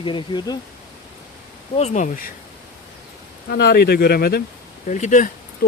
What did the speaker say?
Gerekiyordu. Bozmamış. Ana arıyı da göremedim. Belki de.